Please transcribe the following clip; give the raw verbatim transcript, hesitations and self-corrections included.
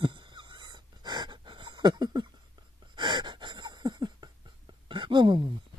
まあまあまあまあ。